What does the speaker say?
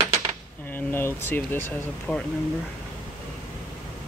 And let's see if this has a part number.